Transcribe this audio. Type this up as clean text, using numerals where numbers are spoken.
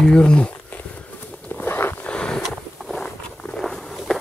Перевернул.